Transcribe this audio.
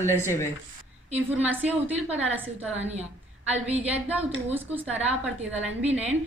L'EGB. Informació útil per a la ciutadania. El bitllet d'autobús costarà a partir de l'any vinent.